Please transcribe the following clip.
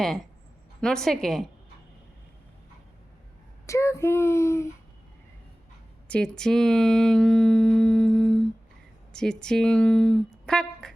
নড়ছে কে? টুকি। চিচিং চিচিং ফাঁক।